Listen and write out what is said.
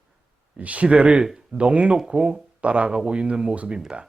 시대를 넉넉히 따라가고 있는 모습입니다.